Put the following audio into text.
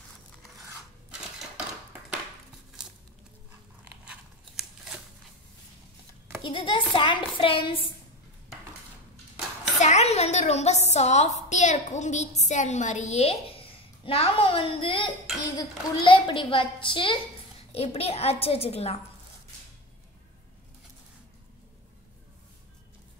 இதுதான் sand friends. Sand வந்து ரொம்ப சாஃப்டியாக இருக்கும், பீச் சாண்ட் மாதிரியே. நாம் வந்து இதுக்குள்ளே இப்படி வச்சு இப்படி அச்சு வச்சுக்கலாம்.